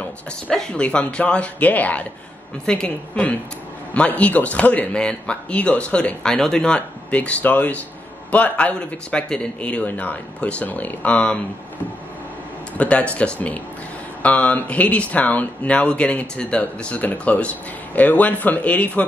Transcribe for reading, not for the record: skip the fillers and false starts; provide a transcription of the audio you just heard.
Especially if I'm Josh Gad. I'm thinking, my ego's hurting, man. My ego's hurting. I know they're not big stars, but I would have expected an 8 or a 9, personally. But that's just me. Hadestown, now we're getting into the, this is going to close. It went from 84.